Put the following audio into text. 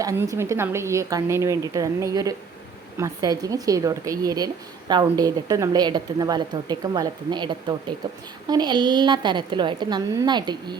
5 minute നമ്മൾ ഈ കണ്ണിന് വേണ്ടിയിട്ട് തന്നെ ഈ ഒരു മസാജിങ് ചെയ്ത് കൊടുക്കുക. ഈ ഏരിയയിൽ റൗണ്ട് ചെയ്തിട്ട് നമ്മൾ ഇടത്തുനിന്ന് വലത്തോട്ടേക്കും വലത്തുനിന്ന് ഇടത്തോട്ടേക്കും അങ്ങനെ എല്ലാ തരത്തിലുമായിട്ട് നന്നായിട്ട് ഈ